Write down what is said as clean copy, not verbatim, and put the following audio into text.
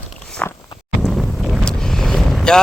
야.